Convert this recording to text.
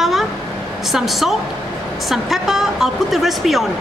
Some salt, some pepper. I'll put the recipe on.